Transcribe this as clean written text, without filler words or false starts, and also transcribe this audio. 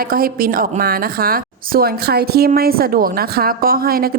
ก็ให้ปริ้นออกมานะคะ ส่วนใครที่ไม่สะดวกนะคะ ก็ให้นัก